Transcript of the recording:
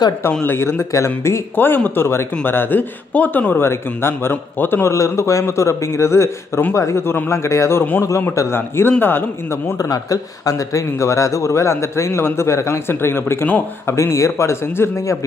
டவுனில் இருந்து கிளம்பி கோயம்புத்தூர் வரைக்கும் வராது, போத்தனூர் வரைக்கும் தான் வரும். போத்தனூர்ல இருந்து கோயம்புத்தூர் அப்படிங்கிறது ரொம்ப அதிக தூரம்லாம் கிடையாது, ஒரு 3 கிலோமீட்டர் தான். இருந்தாலும் இந்த 3 நாட்கள் அந்த ட்ரெயின் இங்கே வராது. ஒருவேளை அந்த ட்ரெயினில் வந்து வேறு கனெக்ஷன் ட்ரெயினை பிடிக்கணும் அப்படின்னு ஏற்பாடு செஞ்சுருந்தீங்க.